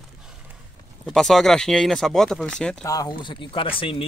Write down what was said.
Vou passar uma graxinha aí nessa bota pra ver se entra. Tá russo aqui, o cara sem medo.